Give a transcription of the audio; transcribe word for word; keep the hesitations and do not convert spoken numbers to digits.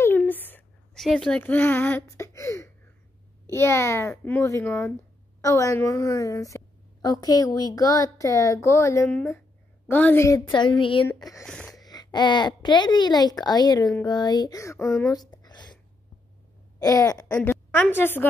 Games. Shit like that. Yeah, moving on. Oh, and one hundred six. Okay, we got uh, Golem. Golem, I mean. Uh, pretty like iron guy, almost. Uh, and I'm just gonna.